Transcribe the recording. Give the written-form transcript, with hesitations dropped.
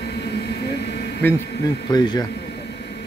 Mint, please, yeah.